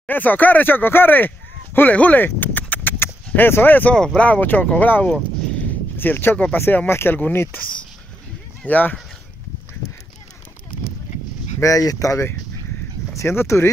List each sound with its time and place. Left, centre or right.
0.1 s speech: left
3.9 s speech: centre
4.3 s speech: left
8.6 s speech: left
11.6 s speech: left
13.2 s speech: left